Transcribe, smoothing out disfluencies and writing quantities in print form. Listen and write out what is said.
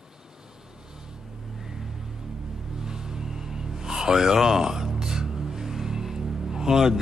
Hayat. Hadi.